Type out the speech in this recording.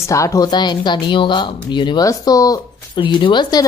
Start होता है इनका नहीं होगा। यूनिवर्स ने।